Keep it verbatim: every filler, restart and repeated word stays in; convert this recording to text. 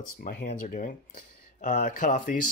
My hands are doing. Uh, cut off these.